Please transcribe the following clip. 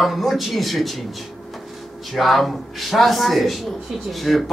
Nu 5 și 5, ci am 6 și 5. Și